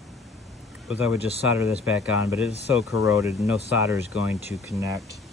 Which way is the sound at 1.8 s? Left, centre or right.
Centre.